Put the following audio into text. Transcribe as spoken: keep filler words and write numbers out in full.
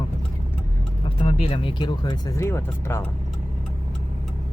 Автомобілям, які рухаються зліва та справа.